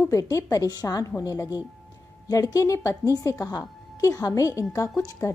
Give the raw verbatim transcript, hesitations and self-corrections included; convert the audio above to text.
बेटे परेशान होने लगे। लड़के ने पत्नी से कहा कि हमें इनका कुछ कर।